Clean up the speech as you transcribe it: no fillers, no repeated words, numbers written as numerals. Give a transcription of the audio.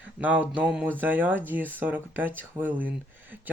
На одному заряді 45 хвилин.